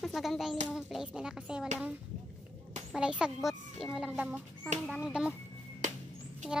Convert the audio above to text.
Mas maganda yung place nila kasi walay sagbot, yung walang damo. Sa amin daming damo. Hirap.